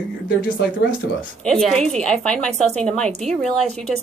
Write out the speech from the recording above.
They're just like the rest of us. It's crazy. I find myself saying to Mike, do you realize you just